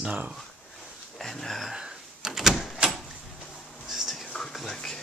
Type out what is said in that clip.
Snow. And just take a quick look.